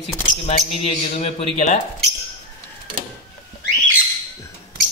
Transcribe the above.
மீதி எக் எதுவுமே பொரிக்கலை.